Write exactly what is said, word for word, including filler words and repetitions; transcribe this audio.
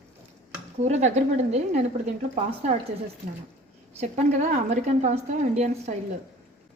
కూర దగ్గర పడింది. నేను ఇప్పుడు దీంట్లో పాస్తా యాడ్ చేసేస్తున్నాను. చెప్పాను కదా, అమెరికన్ పాస్తా ఇండియన్ స్టైల్లో.